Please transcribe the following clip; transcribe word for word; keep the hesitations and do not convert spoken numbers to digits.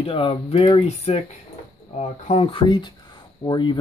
Uh, very thick uh, concrete or even